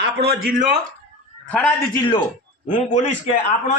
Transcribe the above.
આપણો જિલ્લો થરાદ જિલ્લો. હું બોલીશ કે આપણો.